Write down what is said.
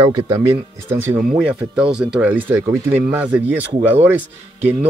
Que también están siendo muy afectados dentro de la lista de COVID. Tienen más de 10 jugadores que no